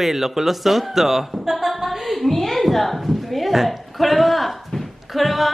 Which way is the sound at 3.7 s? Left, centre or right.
Centre.